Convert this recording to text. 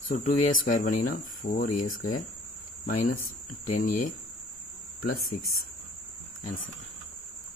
So 2a square பண்ணிங்கன்னா 4a square minus 10a plus 6 answer.